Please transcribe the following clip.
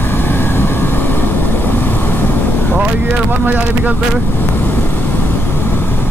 और ये अरमान भाई आगे निकलते हुए।